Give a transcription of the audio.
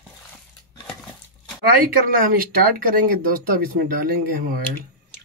Fry करना हम start करेंगे दोस्तों। अब इसमें डालेंगे हम ऑयल।